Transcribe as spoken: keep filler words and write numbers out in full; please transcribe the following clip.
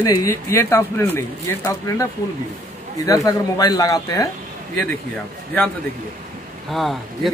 नहीं, ये ये ट्रांसपेरेंट नहीं, ये ट्रांसपेरेंट है फुल व्यू। इधर से अगर मोबाइल लगाते हैं, ये देखिए आप ध्यान से देखिए। हाँ, ये।